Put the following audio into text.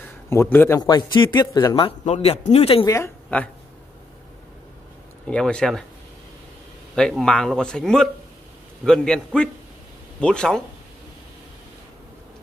Một lượt em quay chi tiết về dàn bát, nó đẹp như tranh vẽ. Đây, anh em ơi xem này. Đấy, màng nó còn xanh mướt, gần đen quýt, 4 sóng.